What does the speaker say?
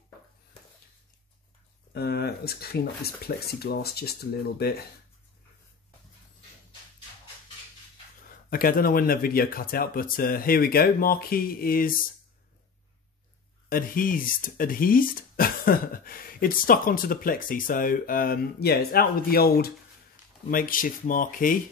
Let's clean up this plexiglass just a little bit. Okay, I don't know when the video cut out, but here we go. Marquee is adhesed? It's stuck onto the plexi, so yeah, it's out with the old makeshift marquee.